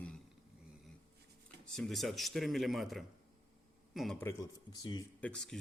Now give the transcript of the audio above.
74 мм. Ну, наприклад, XQJ.